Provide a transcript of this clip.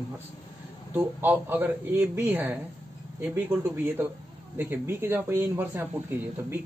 Inverse. तो अगर A B है, A B equal to B है, तो देखिए बी के जगह पर ए इनवर्स यहाँ पुट कीजिए, तो बी।